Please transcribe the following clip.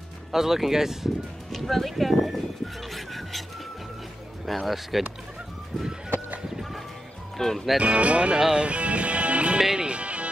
How's it looking, guys? Really good. Man, looks good. Boom. That's one of many.